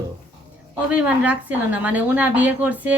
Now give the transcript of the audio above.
অভিমান রাখছিল না, মানে ওনা বিয়ে করছে।